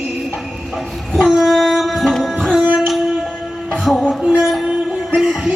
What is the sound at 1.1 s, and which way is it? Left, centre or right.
Music, centre.